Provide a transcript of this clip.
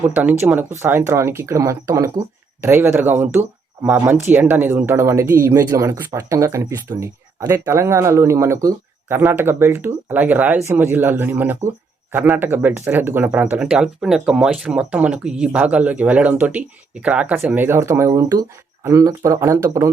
పూట నుంచి మనకు సాయంత్రానికి ఇక్కడ మొత్తం మనకు డ్రై వెదర్గా ఉంటూ మా మంచి ఎండ అనేది ఉండడం అనేది ఈ ఇమేజ్లో మనకు స్పష్టంగా కనిపిస్తుంది. అదే తెలంగాణలోని మనకు కర్ణాటక బెల్ట్, అలాగే రాయలసీమ జిల్లాల్లోని మనకు కర్ణాటక బెల్ట్ సరిహద్దుకున్న ప్రాంతాలు, అంటే అల్పపీడనం యొక్క మాయిశ్చర్ మొత్తం మనకు ఈ భాగాల్లోకి వెళ్ళడంతో ఇక్కడ ఆకాశం మేఘావృతమై ఉంటూ అనంతపురం.